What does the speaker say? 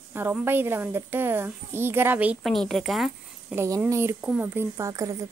நான் ரொம்ப இதில் வந்துட்டு ஈகராக வெயிட் பண்ணிகிட்ருக்கேன், இதில் என்ன இருக்கும் அப்படின்னு பார்க்குறதுக்கு.